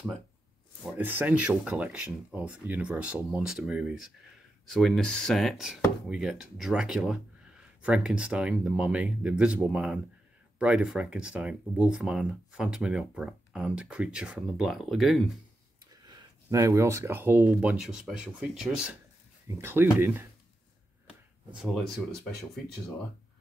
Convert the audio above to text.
Or essential collection of Universal monster movies. So in this set, we get Dracula, Frankenstein, The Mummy, The Invisible Man, Bride of Frankenstein, The Wolfman, Phantom of the Opera, and Creature from the Black Lagoon. Now we also get a whole bunch of special features, including, so let's see what the special features are.